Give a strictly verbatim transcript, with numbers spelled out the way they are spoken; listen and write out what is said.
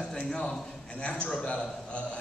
Thing on, and after about a, a